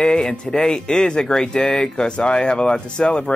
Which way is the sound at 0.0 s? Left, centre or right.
Centre.